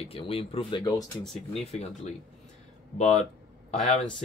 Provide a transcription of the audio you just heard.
And we improved the ghosting significantly, but I haven't seen.